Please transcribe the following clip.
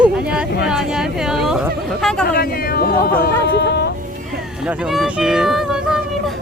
안녕하세요, 안녕하세요. 한가방이에요. 안녕하세요, 홍규 씨. 감사합니다.